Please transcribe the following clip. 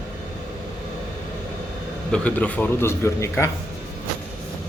Do hydroforu, do zbiornika.